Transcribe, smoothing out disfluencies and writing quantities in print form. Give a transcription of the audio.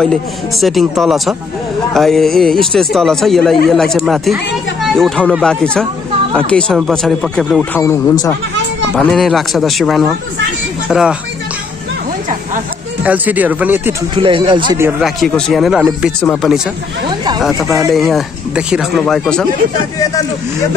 अहिले सेटिङ तल छ, स्टेज तल छ, यसलाई चाहिँ माथि उठाउन बाँकी छ। केही समय पछाडि पक्कै पनि उठाउनु हुन्छ भन्ने नै लाग्छ दर्शक महानुभाव। र एलसिडीहरू पनि यति ठुल्ठुलो एलसिडीहरू राखिएको छ यहाँनिर, अनि बिचमा पनि छ, तपाईँहरूले यहाँ देखिराख्नु भएको छ।